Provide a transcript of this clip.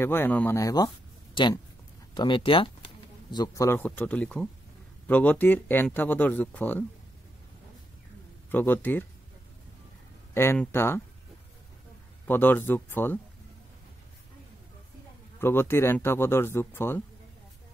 আহিব? এনৰ মান আহিব 10। তো আমি এতিয়া যোগফলৰ সূত্ৰটো লিখোঁ। প্ৰগতিৰ এনটা পদৰ যোগফল, প্ৰগতিৰ এনটা পদৰ যোগফল, প্ৰগতিৰ এনটা পদৰ যোগফল।